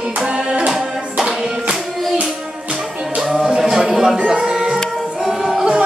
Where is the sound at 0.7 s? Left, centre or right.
Centre.